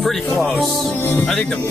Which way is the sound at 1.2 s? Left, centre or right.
Centre.